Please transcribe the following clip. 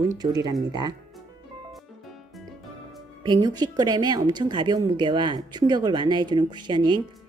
조리랍니다. 160g의 엄청 가벼운 무게와 충격을 완화해주는 cushioning,